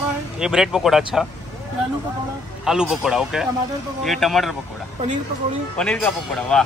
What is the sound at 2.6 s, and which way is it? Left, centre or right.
Speech, centre.